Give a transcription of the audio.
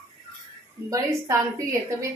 बड़ी शांति है, तबीयत।